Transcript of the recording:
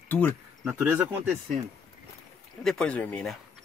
Natureza acontecendo. E depois dormir, né?